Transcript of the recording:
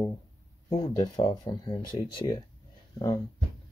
All the far from home seats, yeah.